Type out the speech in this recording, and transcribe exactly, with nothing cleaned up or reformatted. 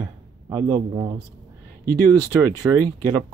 I love walls. You do this to a tree, get up